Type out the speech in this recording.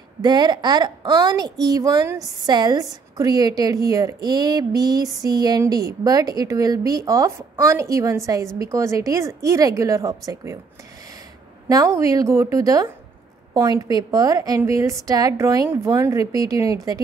There are uneven cells created here, A, B, C and D, but it will be of uneven size because it is irregular hopsack wave. Now we will go to the point paper and we will start drawing one repeat unit, that